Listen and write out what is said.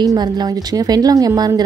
மருந்துலாம் வாங்கி வச்சுங்க. ஃபென்லாங் எம்ஆருங்கிற.